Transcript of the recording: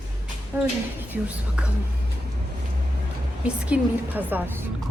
Öyle gidiyoruz bakalım. Miskin bir pazar.